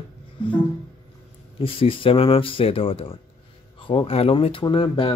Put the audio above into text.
این سیستم هم صدا داد. خب، الان می‌تونم.